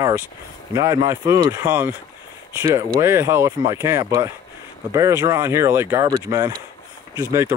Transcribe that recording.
Hours. And I had my food hung shit way the hell away from my camp, but the bears around here are like garbage men. Just make the